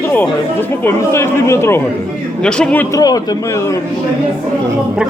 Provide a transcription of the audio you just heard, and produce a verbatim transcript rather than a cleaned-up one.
Трогає, заспокой, ніхто їх не буде трогати. Якщо будуть трогати, ми.